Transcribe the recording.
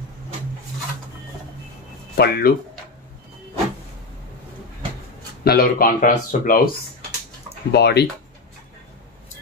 பல்லு, நல்ல ஒரு கான்ட்ராஸ்ட் பிளவுஸ், பாடி.